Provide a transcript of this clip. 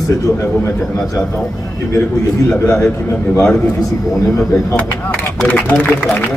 से जो है वो मैं कहना चाहता हूँ कि मेरे को यही लग रहा है कि मैं मेवाड़ के किसी कोने में बैठा हूँ, मेरे घर के प्रांगण।